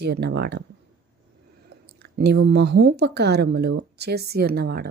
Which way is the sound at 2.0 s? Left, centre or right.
Right.